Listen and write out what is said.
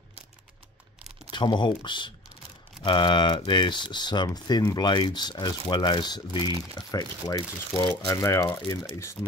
Tomahawks. There's some thin blades as well as the effect blades as well, and they are in a